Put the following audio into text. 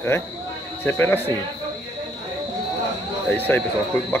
né? Sempre era assim. É isso aí, pessoal. Foi bacana.